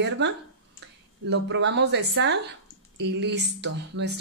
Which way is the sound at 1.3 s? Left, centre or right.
Right.